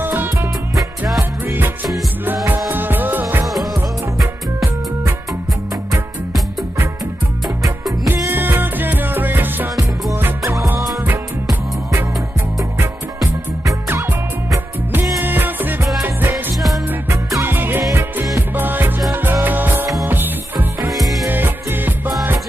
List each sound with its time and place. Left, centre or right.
0.0 s music: right
2.7 s music: right
8.3 s music: right
15.2 s music: right
16.5 s music: centre
17.4 s music: right
20.9 s music: centre
21.3 s music: right